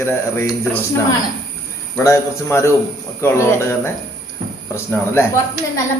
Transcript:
Range പ്രശ്നമാണ്. ഇവിടെ കുറച്ച് മരവും ഒക്കെ ഉള്ളതുകൊണ്ട് തന്നെ പ്രശ്നമാണ് അല്ലേ? പുറത്ത് നിന്ന് നല്ല.